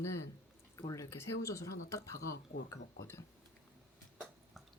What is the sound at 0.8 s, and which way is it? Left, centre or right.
Speech, left.